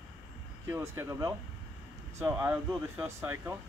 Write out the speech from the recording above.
kilos kettlebell. So I'll do the first cycle.